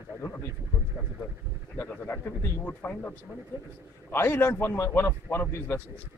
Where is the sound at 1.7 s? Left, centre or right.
Left.